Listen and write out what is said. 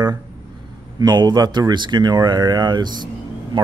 Know that the risk in your area is.